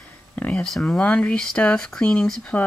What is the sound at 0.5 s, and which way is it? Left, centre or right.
Speech, centre.